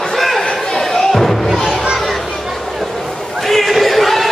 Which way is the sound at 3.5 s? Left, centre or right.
Centre.